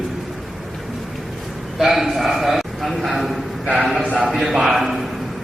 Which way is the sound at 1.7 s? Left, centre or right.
Centre.